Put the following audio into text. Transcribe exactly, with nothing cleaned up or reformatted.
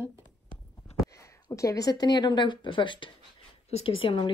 Okej, vi sätter ner dem där uppe först. Så ska vi se om de